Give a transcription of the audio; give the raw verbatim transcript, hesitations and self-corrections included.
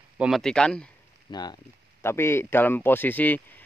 Pemetikan. Nah, tapi dalam posisi.